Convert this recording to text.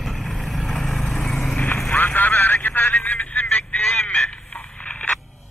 Murat abi hareket halinde misin, bekleyeyim mi?